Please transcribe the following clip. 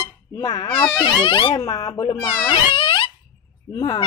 মা, তুই বলে মা, বলো মা, মা।